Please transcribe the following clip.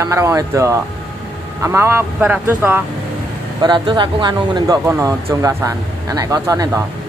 Kamar wong wedok. Mau bar adus to. Bar adus aku nganu nenggok kono jongkasan. Enek kocone to.